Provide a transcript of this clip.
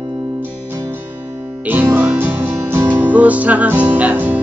A minor. All those times, F.